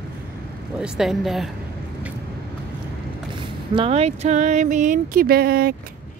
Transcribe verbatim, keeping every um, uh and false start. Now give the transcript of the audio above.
What is that in there? Nighttime in Quebec.